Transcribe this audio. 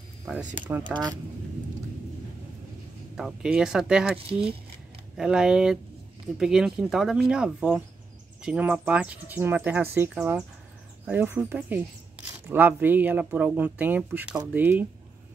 Para se plantar. Tá ok? Essa terra aqui, ela é... Eu peguei no quintal da minha avó. Tinha uma parte que tinha uma terra seca lá. Aí eu fui e peguei. Lavei ela por algum tempo, escaldei.